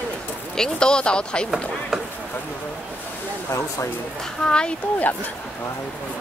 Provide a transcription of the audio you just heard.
影到啊，但我睇唔到。係好細嘅。太多人。太多人。